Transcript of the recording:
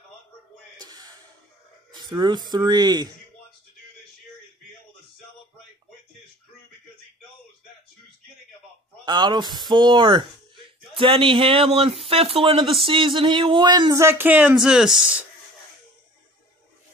Through 3. Out of 4. Denny Hamlin, 5th win of the season. He wins at Kansas.